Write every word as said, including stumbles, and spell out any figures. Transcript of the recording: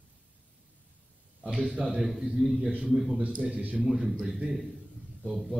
А без кадрів, извините, якщо ми по безпеці ще можемо пройти, то по